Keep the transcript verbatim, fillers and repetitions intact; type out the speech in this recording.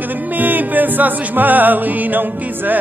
Que de mim pensasses mal e não quisesse.